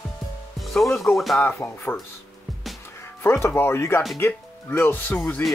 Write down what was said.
So let's go with the iPhone first. First of all, you got to get little Susie.